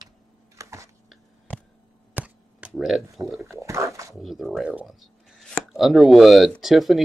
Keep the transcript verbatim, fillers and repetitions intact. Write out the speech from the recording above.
Red political. Those are the rare ones. Underwood, Tiffany.